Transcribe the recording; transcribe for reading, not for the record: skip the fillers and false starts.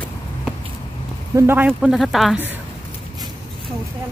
Doon daw kayo punta sa taas. Hotel.